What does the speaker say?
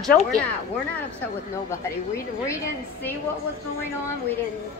Joking. We're not upset with nobody. We didn't see what was going on. We didn't.